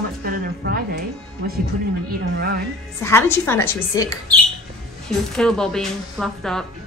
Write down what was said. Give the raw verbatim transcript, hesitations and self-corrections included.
Much better than Friday, where she couldn't even eat on her own. So how did you find out she was sick? She was tail bobbing, fluffed up.